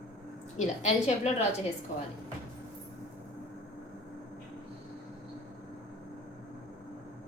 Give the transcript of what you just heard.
ఇలా ఎల్ షేప్లో డ్రా చేసుకోవాలి.